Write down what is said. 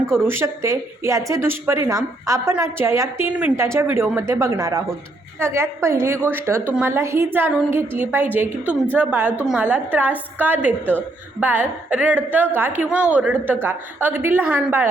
करू शकते, याचे दुष्परिणाम आपण आजच्या या 3 मिनिटाच्या व्हिडिओमध्ये बघणार आहोत. सगळ्यात पहिली गोष्ट तुम्हाला ही जाणून घेतली पाहिजे की तुमचं बाळ तुम्हाला त्रास का देतं, बाळ रडतं का किंवा ओरडतं का. अगदी लहान बाळ.